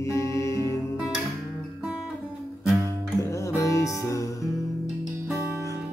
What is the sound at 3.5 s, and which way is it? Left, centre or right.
Music, left.